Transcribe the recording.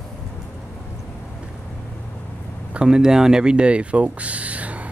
Coming down every day, folks.